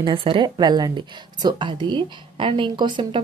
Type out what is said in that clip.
సరే వెళ్ళండి. సో అది. అండ్ ఇంకో సిమ్టమ్.